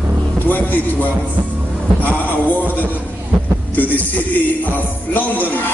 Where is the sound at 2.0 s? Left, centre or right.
Left.